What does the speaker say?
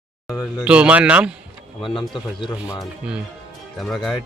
তোমার নাম? আমার নাম তো ফয়জুর রহমান। আমরা গাড়ি।